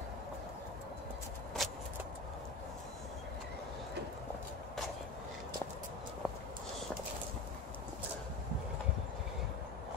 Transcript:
(no speech)